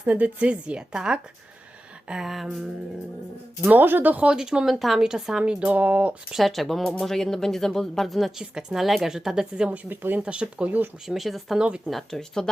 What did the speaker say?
Decyzje, tak? Może dochodzić momentami czasami do sprzeczek, bo może jedno będzie bardzo naciskać, nalegać, że ta decyzja musi być podjęta szybko, już, musimy się zastanowić nad czymś, co